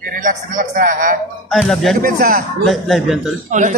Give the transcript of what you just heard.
Relax, relax ha. Ay, live yan? Kumpiyansa. Live yan, tol?